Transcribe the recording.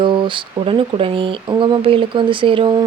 உடனுக்குடனே உங்கள் மொபைலுக்கு வந்து சேரும்.